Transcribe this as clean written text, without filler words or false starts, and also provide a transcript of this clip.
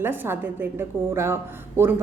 സാധ്യതയുണ്ട്. കൂറ, ഉറുമ്പ്.